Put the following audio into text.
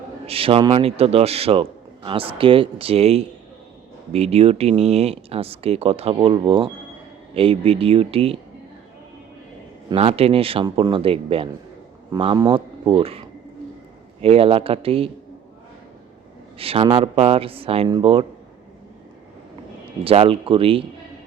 সম্মানিত দর্শক, আজকে যেই ভিডিওটি নিয়ে আজকে কথা বলবো, এই ভিডিওটি না টেনে সম্পূর্ণ দেখবেন। মামদপুর এই এলাকাটি সানারপাড় সাইনবোর্ড, জালকুড়ি।